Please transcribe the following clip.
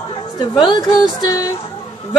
It's the roller coaster.